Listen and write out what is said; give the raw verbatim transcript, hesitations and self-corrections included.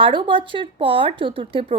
বারো বছর পর চতুর্থে।